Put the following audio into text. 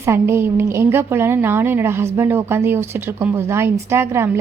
Sunday evening எங்கே போகலான்னு நானும் என்னோடய ஹஸ்பண்டும் உட்காந்து யோசிச்சுட்டு இருக்கும்போது தான் இன்ஸ்டாகிராமில்.